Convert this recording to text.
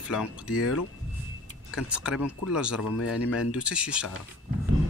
في العنق ديالو كانت تقريبا كلها جربه، يعني ما عنده حتى شي شعره.